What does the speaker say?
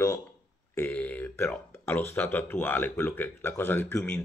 Però allo stato attuale la cosa che più mi